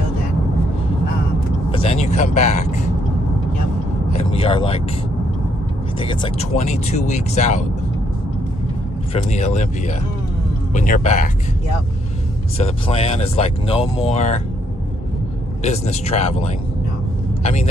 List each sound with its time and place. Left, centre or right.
1.8 s speech: left
4.2 s speech: centre
5.9 s speech: centre
9.1 s speech: left
12.5 s speech: left
15.6 s speech: left